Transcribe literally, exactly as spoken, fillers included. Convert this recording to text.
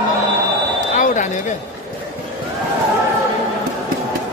Out हान्यो क्या।